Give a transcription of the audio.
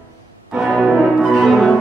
(no speech)